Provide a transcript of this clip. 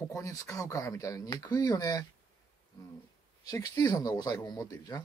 ここに使うかみたいな、憎いよね。うん。60さんのお財布も持ってるじゃん。